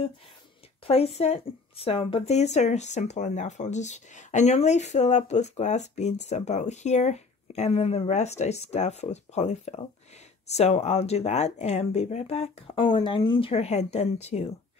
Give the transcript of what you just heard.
Place it. So, but these are simple enough. I normally fill up with glass beads about here, and then the rest I stuff with polyfill. So I'll do that and be right back. Oh, and I need her head done too.